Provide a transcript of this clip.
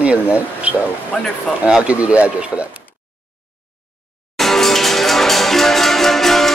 The internet, so. Wonderful. And I'll give you the address for that.